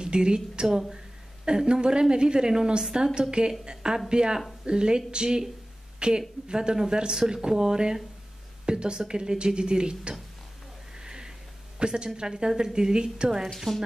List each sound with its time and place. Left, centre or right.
0.0 s a woman's voice: right
0.7 s a woman's voice: centre
1.4 s a woman's voice: right
11.0 s a sound: centre
11.8 s a woman's voice: right
13.7 s speech: centre